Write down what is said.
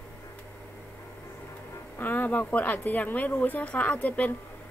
บางคนอาจจะยังไม่รู้ใช่ไหมคะ อาจจะเป็น